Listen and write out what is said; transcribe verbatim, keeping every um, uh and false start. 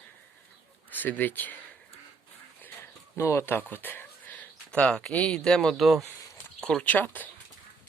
Сидить. Ну, отак от. Так, і йдемо до курчат.